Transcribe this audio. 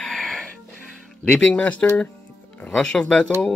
Leaping Master, Rush of Battle.